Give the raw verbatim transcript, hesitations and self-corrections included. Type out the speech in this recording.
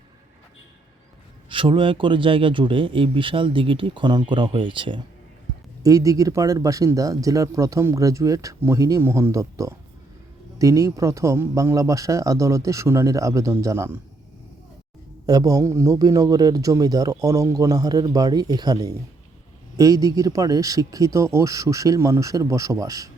ষোলো একর জায়গা জুড়ে এই বিশাল দিঘিটি খনন করা হয়েছে। এই দিঘির পাড়ের বাসিন্দা জেলার প্রথম গ্র্যাজুয়েট মোহিনী মোহন দত্ত। তিনি প্রথম বাংলা ভাষায় আদালতে শুনানির আবেদন জানান। এবং নবীনগরের জমিদার অনঙ্গ নাহারের বাড়ি এখানেই। এই দিঘির পাড়ে শিক্ষিত ও সুশীল মানুষের বসবাস।